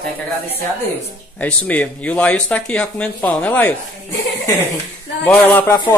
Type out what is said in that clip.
Tem que agradecer a Deus. É isso mesmo. E o Laílson tá aqui já comendo pão, né, Laílson? Bora lá pra fora.